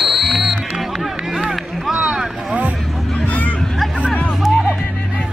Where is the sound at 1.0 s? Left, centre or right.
Centre.